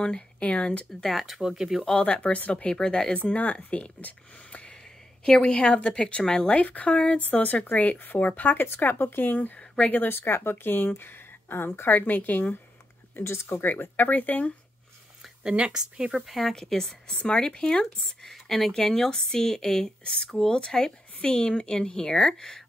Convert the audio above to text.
And that will give you all that versatile paper that is not themed. Here we have the Picture My Life cards. Those are great for pocket scrapbooking, regular scrapbooking, card making, and just go great with everything. The next paper pack is Smarty Pants. And again, you'll see a school type theme in here.